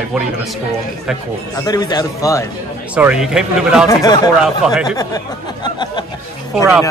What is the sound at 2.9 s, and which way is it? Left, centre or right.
Speech, centre.